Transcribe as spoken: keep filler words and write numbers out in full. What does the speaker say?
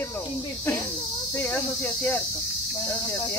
Invirtiendo. Sí, eso sí es cierto. Eso sí es cierto.